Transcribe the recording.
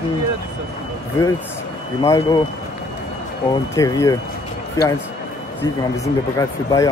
Wirtz, Grimaldo und Terrier. 4-1 Sieg und wir sind wir bereit für Bayern.